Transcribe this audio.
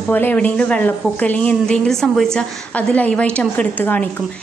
അതുപോലെ എവിടെയെങ്കിലും വെള്ളപ്പൊക്കം അല്ലെങ്കിൽ എന്തെങ്കിലും സംഭവിച്ചാൽ അത് ലൈവായിട്ട് നമുക്ക് എടുത്ത് കാണിക്കും.